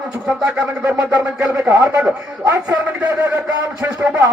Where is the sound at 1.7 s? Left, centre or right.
Right.